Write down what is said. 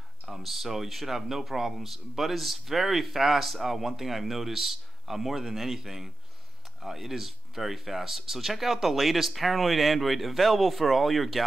So you should have no problems. But it's very fast. One thing I've noticed more than anything, it is very fast. So check out the latest Paranoid Android available for all your